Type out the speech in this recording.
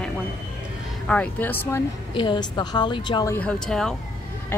One. All right, this one is the Holly Jolly Hotel.